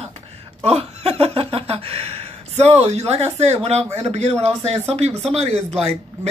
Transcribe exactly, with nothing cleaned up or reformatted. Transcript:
Oh. So, like I said, when I'm in the beginning, when I was saying some people, somebody is like.